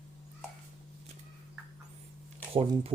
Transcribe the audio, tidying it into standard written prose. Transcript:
คน